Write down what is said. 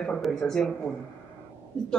Factorización 1. Listo.